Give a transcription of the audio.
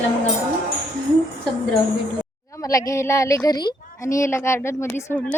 मग आपण समुद्रावर भेटू. मला घ्यायला आले घरी आणि याला गार्डनमध्ये सोडलं.